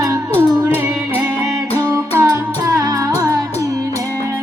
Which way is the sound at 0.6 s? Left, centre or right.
Right.